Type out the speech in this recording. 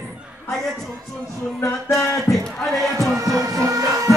Ayé tuntun tun na dirty. Ayé tuntun tun na.